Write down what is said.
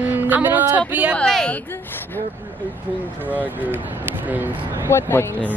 I'm on top of the world. You have 18 to ride your things. What things?